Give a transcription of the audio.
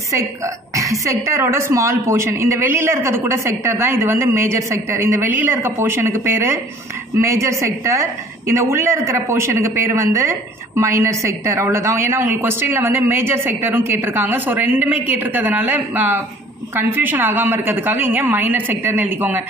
செக்டரோட small portion. இந்த வெளியில் இருக்கிறது கூட செக்டர் தான். இது வந்து மேஜர் செக்டர். இந்த வெளியில் இருக்க போர்ஷனுக்கு பேர் மேஜர் செக்டர், இந்த உள்ளே இருக்கிற போர்ஷனுக்கு பேர் வந்து மைனர் செக்டர். அவ்வளோதான். ஏன்னா உங்களுக்கு கொஸ்டினில் வந்து மேஜர் செக்டரும் கேட்டிருக்காங்க. ஸோ ரெண்டுமே கேட்டிருக்கிறதுனால கன்ஃபியூஷன் ஆகாமல் இருக்கிறதுக்காக இங்கே மைனர் செக்டர்னு எழுதிக்கோங்க.